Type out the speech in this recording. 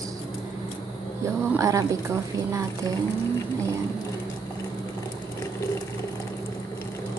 Yung Arabic coffee natin. Ayan.